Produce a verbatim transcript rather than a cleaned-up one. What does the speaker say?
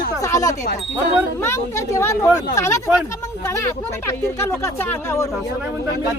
चालत येतात. बरोबर. मग ते जेव्हा लोक चालत येतात का, मग गाड्या आतमध्ये टाकतील का लोकांच्या अंगावर? तसं नाही म्हणता मी.